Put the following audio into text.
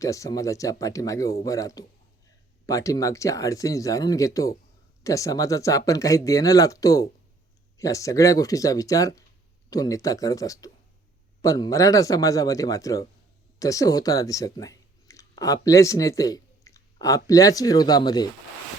त्या समाजाच्या पाठीमागे उभं राहतो, पाठीमागच्या अडचणी जाणून घेतो, त्या समाजाचं आपण काही देणं लागतो, ह्या सगळ्या गोष्टीचा विचार तो नेता करत असतो. पण मराठा समाजामध्ये मात्र तसं होताना दिसत नाही. आपलेच नेते आपल्याच विरोधामध्ये.